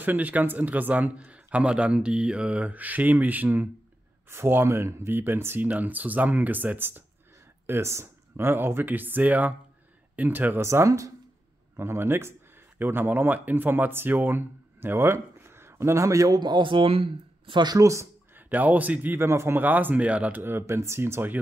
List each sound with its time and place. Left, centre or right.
0.0 s speech: right
16.3 s speech: right
17.5 s speech: right
17.7 s speech: right
18.3 s speech: right